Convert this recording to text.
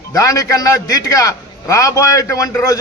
దానికన్నా ధీటుగా రాబోయేటువంటి రోజు.